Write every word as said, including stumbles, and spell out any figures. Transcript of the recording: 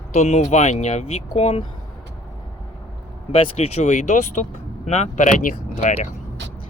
Тонування вікон, безключовий доступ на передніх дверях.